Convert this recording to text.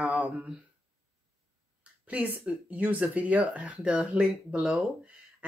Please use the video, the link below.